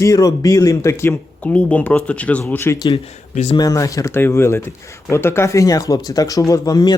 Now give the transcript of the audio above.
Сіро-білим таким клубом просто через глушитель візьме нахер та й вилетить. Отака фігня, хлопці. Так що от вам.